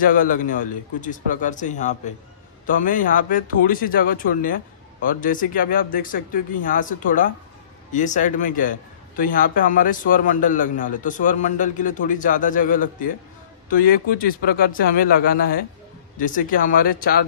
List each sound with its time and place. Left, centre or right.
0.0 s a man's voice: centre